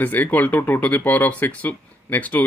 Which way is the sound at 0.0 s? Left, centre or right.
Left.